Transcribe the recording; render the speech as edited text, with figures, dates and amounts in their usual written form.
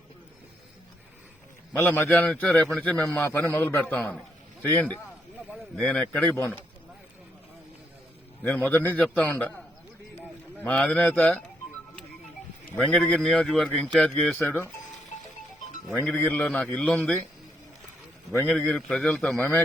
మళ్ళీ మధ్యాహ్నం నుంచి రేపటి నుంచి మేము మా పని మొదలు పెడతామని చెయ్యండి. నేను ఎక్కడికి పోను. నేను మొదటి నుంచి చెప్తా ఉండా, మా అధినేత వెంకటగిరి నియోజకవర్గ ఇన్ఛార్జ్గా చేశాడు. వెంకటగిరిలో నాకు ఇల్లుంది. వెంకటగిరి ప్రజలతో మమే.